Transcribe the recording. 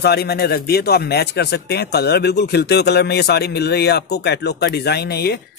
साड़ी मैंने रख दी है तो आप मैच कर सकते हैं। कलर बिल्कुल खिलते हुए कलर में ये साड़ी मिल रही है आपको। कैटलॉग का डिजाइन है ये।